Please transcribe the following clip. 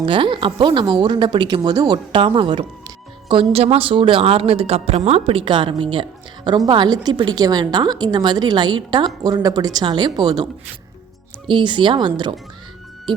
அப்போது நம்ம உருண்டை பிடிக்கும்போது ஒட்டாமல் வரும். கொஞ்சமாக சூடு ஆறுனதுக்கு அப்புறமா பிடிக்க ஆரம்பிங்க. ரொம்ப அழுத்தி பிடிக்க வேண்டாம். இந்த மாதிரி லைட்டாக உருண்டை பிடிச்சாலே போதும், ஈஸியாக வந்துடும்.